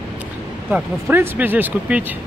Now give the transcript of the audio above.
Так, ну в принципе здесь купить